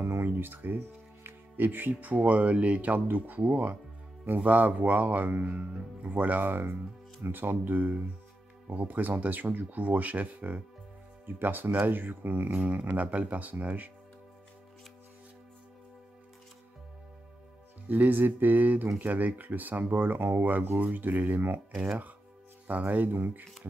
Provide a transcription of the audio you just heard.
Non illustré. Et puis pour les cartes de cour, on va avoir voilà une sorte de représentation du couvre-chef du personnage, vu qu'on n'a pas le personnage. Les épées, donc avec le symbole en haut à gauche de l'élément R. Pareil, donc.